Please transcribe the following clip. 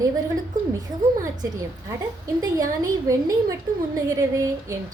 அனைவர்களுக்கும் மிகவும் ஆச்சரியம். அட, இந்த யானை வெண்ணெய் மட்டும் உண்ணுகிறதே என்று.